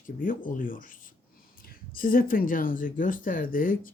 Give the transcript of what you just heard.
gibi oluyoruz. Size fincanınızı gösterdik.